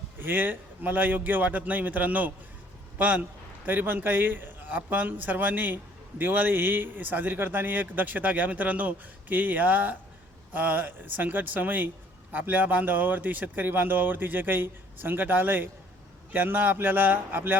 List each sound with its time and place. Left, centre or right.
0.2 s a man's voice: right